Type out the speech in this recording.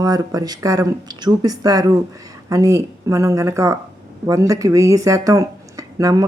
అమ్మవారు పరిష్కారం చూపిస్తారు అని మనం గనక 100కి 1000% నమ్మకం.